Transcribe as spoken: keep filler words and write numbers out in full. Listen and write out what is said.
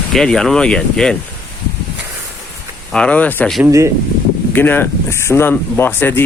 Gel yanıma gel gel. Arkadaşlar, şimdi yine şundan bahsedeyim.